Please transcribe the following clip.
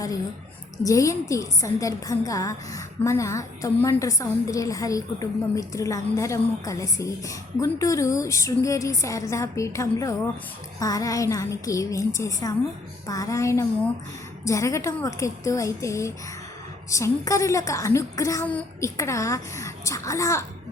జయంతి సందర్భంగా మన తొమ్మండ్ర సౌందర్యలహరి కుటుంబ మిత్రులందరము కలిసి గుంటూరు శృంగేరి శారదా పీఠంలో పారాయణానికి వేంచేశాము. పారాయణము జరగటం ఒక ఎత్తు అయితే, శంకరులకు అనుగ్రహం ఇక్కడ చాలా.